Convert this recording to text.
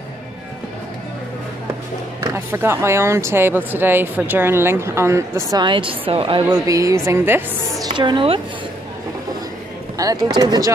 I forgot my own table today for journaling on the side, so I will be using this to journal with, and it'll do the job.